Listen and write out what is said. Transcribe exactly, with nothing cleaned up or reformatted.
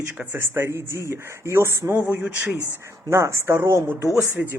Це старі дії. І, основуючись на старому досвіді,